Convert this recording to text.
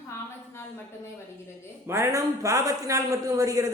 பாவத்தினால் மட்டுமே வருகிறது. மரணம் பாவத்தினால் மட்டும் வருகிறது.